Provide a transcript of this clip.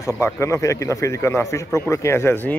Bacana, vem aqui na Feira de Canafístula, procura quem é Zezinho.